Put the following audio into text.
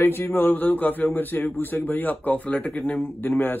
एक चीज मैं और बता दूं, काफी लोग मेरे से ये भी पूछते हैं कि भाई आपका ऑफर लेटर कितने दिन में आया।